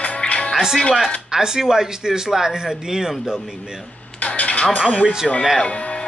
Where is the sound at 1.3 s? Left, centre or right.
Right.